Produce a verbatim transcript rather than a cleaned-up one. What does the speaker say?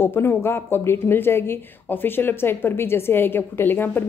Open होगा आपको update मिल जाएगी। ऑफिशियल वेबसाइट पर भी जैसे आएगी आपको टेलीग्राम पर भी।